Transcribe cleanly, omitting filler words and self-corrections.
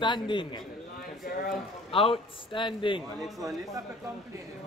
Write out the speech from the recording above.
Outstanding. Outstanding.